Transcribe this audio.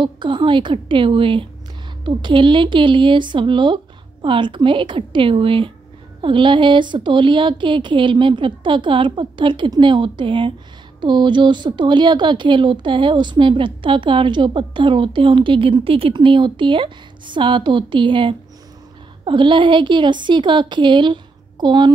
कहाँ इकट्ठे हुए? तो खेलने के लिए सब लोग पार्क में इकट्ठे हुए। अगला है, सतौलिया के खेल में वृत्ताकार पत्थर कितने होते हैं? तो जो सतौलिया का खेल होता है उसमें वृत्ताकार जो पत्थर होते हैं उनकी गिनती कितनी होती है? 7 होती है। अगला है कि रस्सी का खेल कौन